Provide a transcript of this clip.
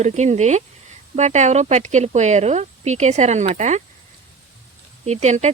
దొరికింది, బట్ ఎవరో పట్టుకెళ్ళిపోయారు, పీకేశారనమాట. ఇది తింటే.